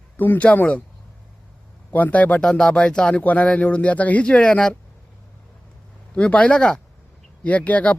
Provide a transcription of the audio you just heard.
तुमच्यामुळं. कोणताही बटन दाबायचा आणि कोणाला निवडून द्यायचा का, हीच वेळ येणार. तुम्ही पाहिला का, एका एका.